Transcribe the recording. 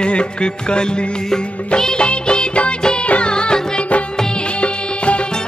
एक कली खिलेगी दूजे आंगन में।